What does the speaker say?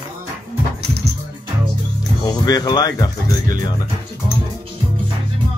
Ongeveer gelijk dacht ik dat jullie hadden.